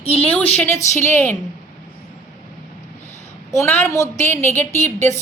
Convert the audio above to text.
ইলিউশনে ছিলেন, ওনার মধ্যে নেগেটিভ।